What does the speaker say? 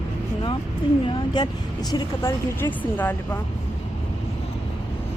Ne yaptın ya? Gel içeri kadar gireceksin galiba.